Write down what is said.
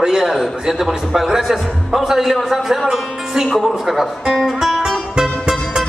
Ahí al presidente municipal, gracias. Vamos a irle avanzando, se llaman los 5 burros cargados.